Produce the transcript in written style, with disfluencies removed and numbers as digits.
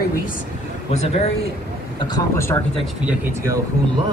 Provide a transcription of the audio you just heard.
Weese was a very accomplished architect a few decades ago who loved